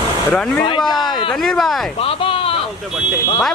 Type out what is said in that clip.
रणवीर भाई, रणवीर भाई, बाबा। भाई।